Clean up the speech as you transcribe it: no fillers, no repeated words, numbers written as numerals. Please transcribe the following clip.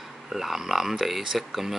藍藍地色咁樣。